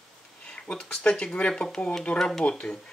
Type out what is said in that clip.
Вот, кстати говоря, по поводу работы.